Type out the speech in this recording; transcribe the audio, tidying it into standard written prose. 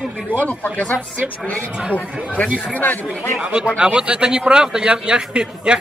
Миллионов, показав всем, что я идиот. Я ни хрена не понимаю. А вот это неправда. Я